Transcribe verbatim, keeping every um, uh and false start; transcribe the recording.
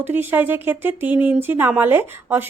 চৌত্রিশ সাইজের ক্ষেত্রে তিন ইঞ্চি নামালে।